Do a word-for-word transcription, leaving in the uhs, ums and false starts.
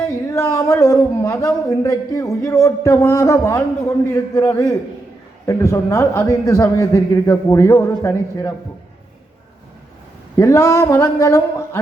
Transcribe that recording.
இல்லாமல் ஒரு மதம் இன்றைக்கு உயிரோட்டமாக வாழ்ந்து கொண்டிருக்கிறது என்று சொன்னால் அது இந்து சமயத்திற்கு இருக்கக்கூடிய ஒரு தனி சிறப்பு. எல்லா மதங்களும்.